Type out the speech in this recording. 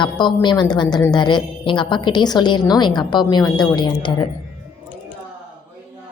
அப்பாவுமே வந்து வந்திருந்தார். எங்கள் அப்பா கிட்டேயும் சொல்லியிருந்தோம். எங்கள் அப்பாவுமே வந்து ஓடியாந்துட்டார்.